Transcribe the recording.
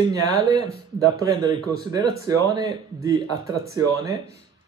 Segnale da prendere in considerazione di attrazione.